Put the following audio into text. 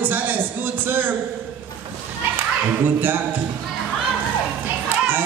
Gonzalez, good serve. A good duck.